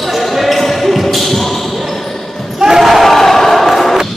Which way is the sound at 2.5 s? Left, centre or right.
Centre.